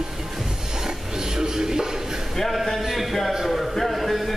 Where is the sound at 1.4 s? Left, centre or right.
Centre.